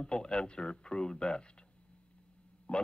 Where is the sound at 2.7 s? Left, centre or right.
Left.